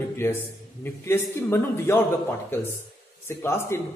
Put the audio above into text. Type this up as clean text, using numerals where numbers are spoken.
Nucleus की मनुंग याउरिबा particles से class 10।